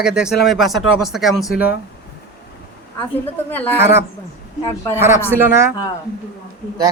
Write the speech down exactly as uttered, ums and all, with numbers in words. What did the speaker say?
আগে দেখছিলাম এই বাচ্চাটার অবস্থা কেমন ছিল? আসলে তো মেলা খারাপ। একবারে খারাপ ছিল না? হ্যাঁ।